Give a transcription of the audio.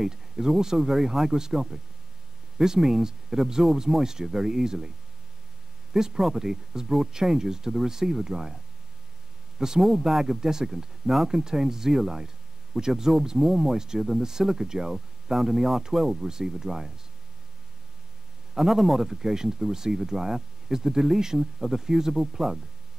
Is also very hygroscopic. This means it absorbs moisture very easily. This property has brought changes to the receiver dryer. The small bag of desiccant now contains zeolite, which absorbs more moisture than the silica gel found in the R12 receiver dryers. Another modification to the receiver dryer is the deletion of the fusible plug.